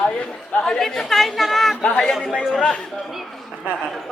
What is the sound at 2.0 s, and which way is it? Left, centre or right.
Chatter, centre.